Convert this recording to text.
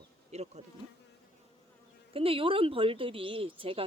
이렇거든요. 근데 요런 벌들이 제가